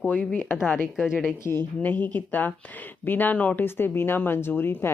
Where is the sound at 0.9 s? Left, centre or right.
Centre.